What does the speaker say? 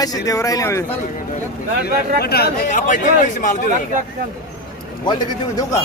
असे देऊ राहिले म्हणजे. पैसे मला दिलं. क्वालिटी किती देऊ का?